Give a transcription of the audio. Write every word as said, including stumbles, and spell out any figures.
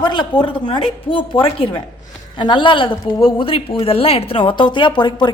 கவரில் போடுறதுக்கு முன்னாடி பூவை பொறக்கிடுவேன். நல்லா இல்லாத பூவு, உதிரி பூ இதெல்லாம் எடுத்துருவேன். ஒத்த ஒத்தையாக பொறுக்கி பொறுக்கி.